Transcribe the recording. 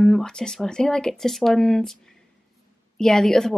What's this one? I think like it's this one's, yeah, the other